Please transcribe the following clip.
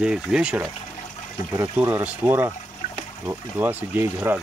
9 вечера, температура раствора 29 градусов.